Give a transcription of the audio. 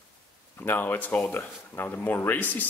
Now it's called the more racy.